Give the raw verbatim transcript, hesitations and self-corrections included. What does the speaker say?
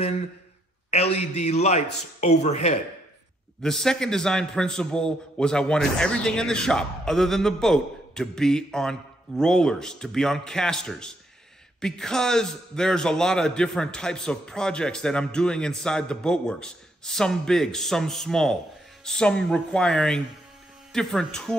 L E D lights overhead. The second design principle was I wanted everything in the shop other than the boat to be on rollers, to be on casters. Because there's a lot of different types of projects that I'm doing inside the Boatworks, some big, some small, some requiring different tools.